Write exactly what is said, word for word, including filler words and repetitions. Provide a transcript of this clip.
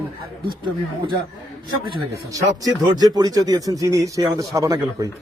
দুষ্টমি, মজা সবকিছু হয়ে গেছে। সবচেয়ে ধৈর্যের পরিচয় দিয়েছেন যিনি, সে আমাদের সাবানা গেল কই?